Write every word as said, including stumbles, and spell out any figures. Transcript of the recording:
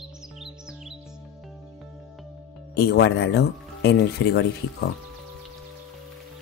Y guárdalo en el frigorífico.